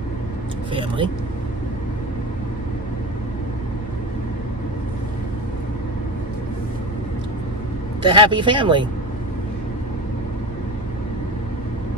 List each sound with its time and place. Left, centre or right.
0.7 s speech: centre
8.0 s speech: centre